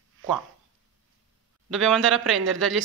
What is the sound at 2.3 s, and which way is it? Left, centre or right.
Speech, right.